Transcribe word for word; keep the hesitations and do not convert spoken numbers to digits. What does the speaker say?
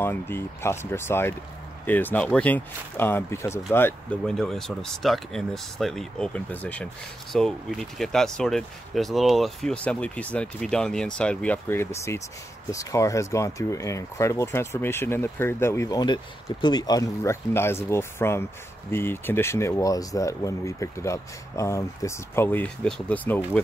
On the passenger side is not working. Um, because of that, the window is sort of stuck in this slightly open position. So we need to get that sorted. There's a little a few assembly pieces that need to be done on the inside. We upgraded the seats. This car has gone through an incredible transformation in the period that we've owned it, completely unrecognizable from the condition it was that when we picked it up. Um, this is probably, this will just know with